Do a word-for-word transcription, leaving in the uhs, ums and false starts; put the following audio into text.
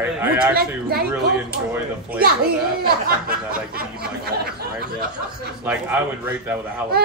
I actually really enjoy the flavor of that. That's something that I can eat like all the time. Yeah. Like I would rate that with a jalapeno.